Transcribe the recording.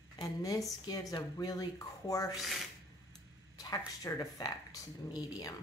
And this gives a really coarse textured effect to the medium.